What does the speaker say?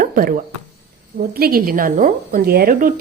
ಬರುವ. ಮೊದಲಿಗೆ ಇಲ್ಲಿ ನಾನು ಒಂದು 2.